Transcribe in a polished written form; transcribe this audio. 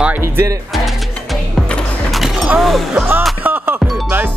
All right, he did it. Oh, oh, nice.